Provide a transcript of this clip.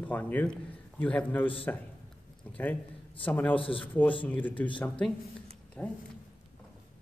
Upon you, you have no say. Okay? Someone else is forcing you to do something. Okay?